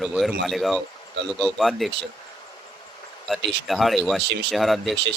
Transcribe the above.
भोयर, मालेगाव तालुका उपाध्यक्ष अतिश डहाळे, वाशिम शहराध्यक्ष.